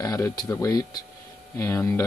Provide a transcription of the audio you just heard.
added to the weight, and